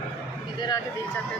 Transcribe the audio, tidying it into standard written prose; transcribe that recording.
इधर आके दिख जाते हैं।